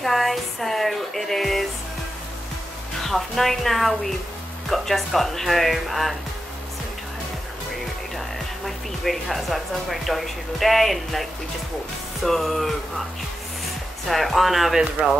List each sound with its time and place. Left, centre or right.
0.0 s music: centre
3.0 s speech: centre
8.6 s speech: centre
14.0 s speech: centre
15.0 s speech: right